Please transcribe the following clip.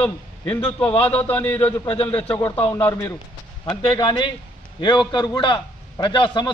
హిందుత్వ వాదంతో ఈరోజు ప్రజలు రెచ్చగొడతా ఉన్నారు మీరు. అంతేగాని ఏ ఒక్కరు కూడా ప్రజా సమస్య.